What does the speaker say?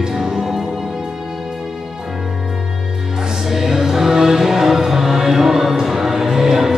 I say I'm fine, yeah, I'm fine, oh I'm fine, hey, I'm